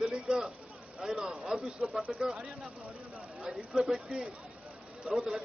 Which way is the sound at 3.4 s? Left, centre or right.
Centre.